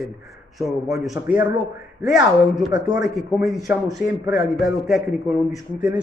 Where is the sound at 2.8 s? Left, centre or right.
Centre.